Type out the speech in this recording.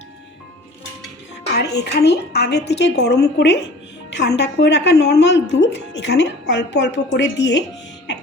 আর এখানে আগে থেকে গরম করে ঠান্ডা করে রাখা নর্মাল দুধ এখানে অল্প অল্প করে দিয়ে।